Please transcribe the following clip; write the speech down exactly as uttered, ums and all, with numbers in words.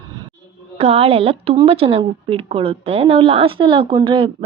ಕಾಳೆಲ್ಲ ತುಂಬ ಚೆನ್ನಾಗಿ ಉಪ್ಪಿಡ್ಕೊಳ್ಳುತ್ತೆ. ನಾವು ಲಾಸ್ಟಲ್ಲಿ ಹಾಕ್ಕೊಂಡ್ರೆ.